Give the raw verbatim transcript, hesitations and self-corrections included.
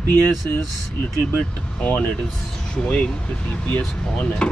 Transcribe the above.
P S is little bit on, it is showing the D P S on है।